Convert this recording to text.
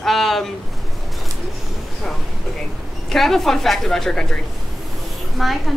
Oh, okay. Can I have a fun fact about your country? My country.